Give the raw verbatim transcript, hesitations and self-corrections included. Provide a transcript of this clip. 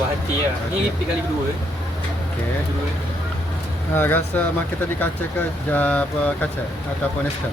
Hati lah. Ni repeat kali kedua eh. Okey. Kedua. Uh, rasa makan tadi kacang ke ja, apa kacang ataupun Nestle?